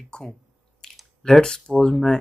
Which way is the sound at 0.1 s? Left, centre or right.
Left.